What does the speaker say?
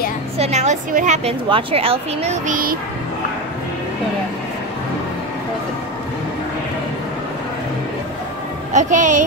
So now let's see what happens. Watch your Elfie movie. Okay.